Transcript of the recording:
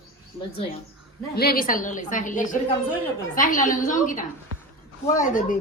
બસ જોયા લે વિશાલ લે સાહિલ લે. સાહિલ લે હું જાઉં ગીતા. ખોળાઈ દે બે.